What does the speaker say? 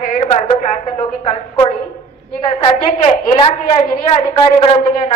ಹೇಳ್ಬಾರ್ದು, ಕ್ಲಾಸಲ್ಲಿ ಹೋಗಿ ಕಲ್ತ್ಕೊಳ್ಳಿ. ಈಗ ಸದ್ಯಕ್ಕೆ ಇಲಾಖೆಯ ಹಿರಿಯ ಅಧಿಕಾರಿಗಳೊಂದಿಗೆ.